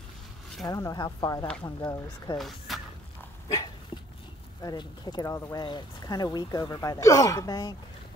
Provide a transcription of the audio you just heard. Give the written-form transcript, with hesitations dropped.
I don't know how far that one goes because I didn't kick it all the way. It's kind of weak over by the edge of the bank.